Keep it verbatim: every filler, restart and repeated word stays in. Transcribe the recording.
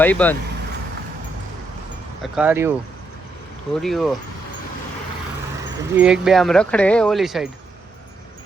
ભાઈબંધ, આ કાર્યો થોરીઓ હજી એક બે આમ રખડે ઓલી સાઈડ.